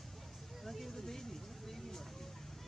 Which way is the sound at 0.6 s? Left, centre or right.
Centre.